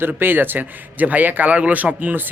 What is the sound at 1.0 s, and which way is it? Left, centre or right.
Speech, right.